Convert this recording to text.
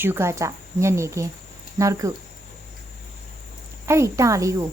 ယူကတညနေခင်း။နောက်တစ်ခုအဲ့ဒီတလေးကို